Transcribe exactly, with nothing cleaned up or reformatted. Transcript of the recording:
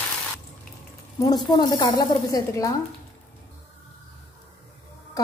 மூணு ஸ்பூன் வந்து கடலைப்பருப்பு சேர்த்துக்கலாம்.